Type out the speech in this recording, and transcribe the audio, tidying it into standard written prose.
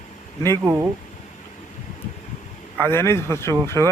నీకు అదనేది షుగర్.